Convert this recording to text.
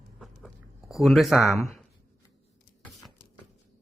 คูณด้วย 3